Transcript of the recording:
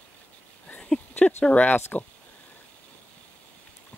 Just a rascal.